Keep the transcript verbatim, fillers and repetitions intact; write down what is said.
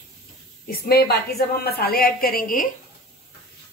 इसमें बाकी सब हम मसाले ऐड करेंगे।